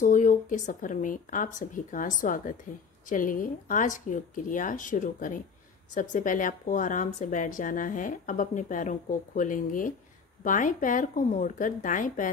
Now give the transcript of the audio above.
योग के सफ़र में आप सभी का स्वागत है। चलिए आज की योग क्रिया शुरू करें। सबसे पहले आपको आराम से बैठ जाना है। अब अपने पैरों को खोलेंगे, बाएं पैर को मोड़कर दाएं पैर।